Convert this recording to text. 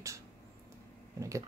Gonna get